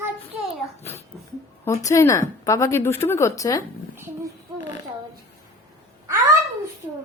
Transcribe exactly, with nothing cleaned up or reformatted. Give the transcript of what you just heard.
হচ্ছেই না। পাপা কি দুষ্টুমি করছে? আবার দুষ্টু।